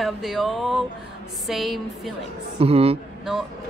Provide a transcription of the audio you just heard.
Have the all same feelings. No.